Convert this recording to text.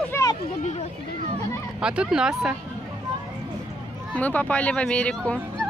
А тут НАСА. Мы попали в Америку.